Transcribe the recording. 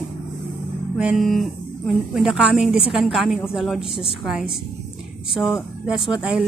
When the second coming of the Lord Jesus Christ. So that's what I